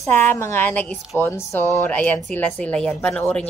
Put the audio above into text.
Sa mga nag-sponsor, ayan sila yan. Panoorin.